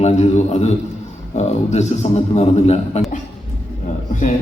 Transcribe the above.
Plan ചെയ്തു. അത് ഉദ്ദേശിച്ച സമയത്ത് നടന്നില്ല. പക്ഷേ.